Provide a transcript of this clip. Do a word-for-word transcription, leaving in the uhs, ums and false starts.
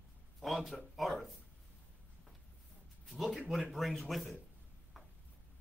onto Earth, look at what it brings with it.